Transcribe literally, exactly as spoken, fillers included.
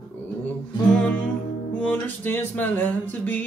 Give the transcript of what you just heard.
One who understands my life to be.